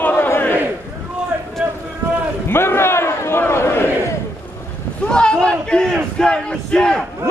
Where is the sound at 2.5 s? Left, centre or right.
Left.